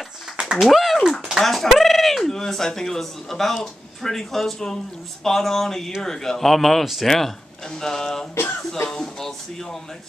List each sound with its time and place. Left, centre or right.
0.6 s speech: centre
8.4 s speech: left
8.9 s speech: centre